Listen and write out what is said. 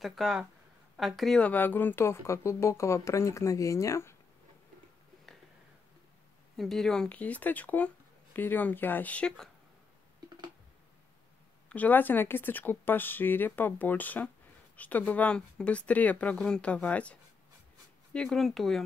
Такая акриловая грунтовка глубокого проникновения. Берем кисточку, берем ящик. Желательно кисточку пошире, побольше, чтобы вам быстрее прогрунтовать. И грунтуем.